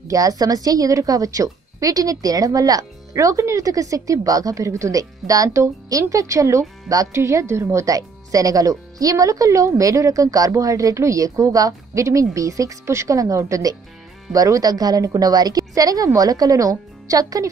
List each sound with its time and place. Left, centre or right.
0.1 s a woman's voice: right